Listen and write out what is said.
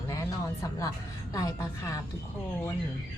แน่นอนสำหรับลายปลาคาร์ฟทุกคน